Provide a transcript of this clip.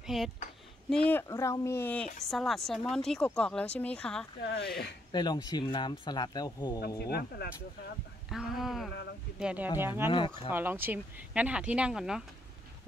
เพชรนี่เรามีสลัดแซลมอนที่กกอกแล้วใช่ไหมคะ ใช่ ได้ลองชิมน้ำสลัดแล้วโอ้โห ลองชิมน้ำสลัดดูครับ อ๋อ ลองชิม เดี๋ยวเดี๋ยวเดี๋ยวงั้นหนูขอลองชิม งั้นหาที่นั่งก่อนเนาะ